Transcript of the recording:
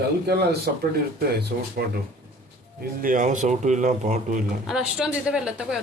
ಅದಕ್ಕೆಲ್ಲ ಸಪ್ರೇಟ್ ಇರುತ್ತೆ ಸೌಟ್ ಪಾಟು. ಇಲ್ಲಿ ಯಾವ ಸೌಟು ಇಲ್ಲ, ಪಾಟು ಇಲ್ಲ. ಅದು ಅಷ್ಟೊಂದು ಇದಾವೆಲ್ಲ ತಗೋ.